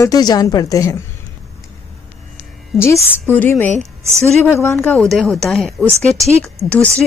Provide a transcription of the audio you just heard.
जान पड़ते हैं। जिस पुरी में सूर्य भगवान का उदय होता है उसके ठीक दूसरी